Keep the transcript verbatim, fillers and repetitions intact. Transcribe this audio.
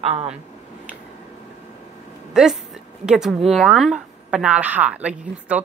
Um, this gets warm, but not hot. Like, you can still